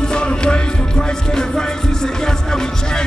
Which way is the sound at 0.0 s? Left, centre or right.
Centre.